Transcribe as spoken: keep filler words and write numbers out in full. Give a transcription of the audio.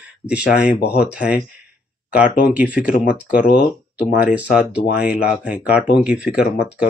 दिशाएं बहुत हैं। कांटों की फिक्र मत करो, तुम्हारे साथ दुआएं लाख हैं। कांटों की फिक्र मत करो।